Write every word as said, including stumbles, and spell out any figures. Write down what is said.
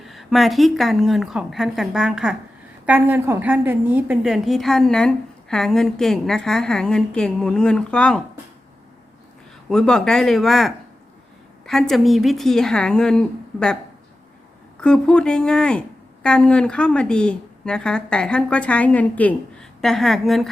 มาที่การเงินของท่านกันบ้างค่ะ การเงินของท่านเดือนนี้เป็นเดือนที่ท่านนั้น หาเงินเก่งนะคะ หาเงินเก่งหมุนเงินคล่อง อุ้ยบอกได้เลยว่า ท่านจะมีวิธีหาเงินแบบ คือพูดง่ายๆ การเงินเข้ามาดีนะคะ แต่ท่านก็ใช้เงินเก่ง แต่หากเงิน